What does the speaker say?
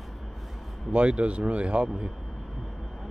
Light doesn't really help me.